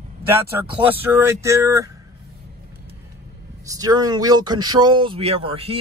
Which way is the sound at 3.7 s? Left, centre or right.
Centre.